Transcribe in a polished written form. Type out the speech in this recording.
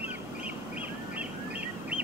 (no speech)